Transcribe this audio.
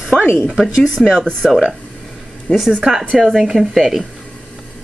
Funny, but you smell the soda. This is Cocktails and Confetti.